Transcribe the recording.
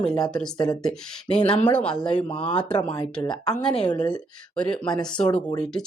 ഇല്ലാത്തൊരു സ്ഥലത്ത് നമ്മളും അള്ളയും മാത്രമായിട്ടുള്ള അങ്ങനെയുള്ളൊരു മനസ്സോട് കൂടിയിട്ട്.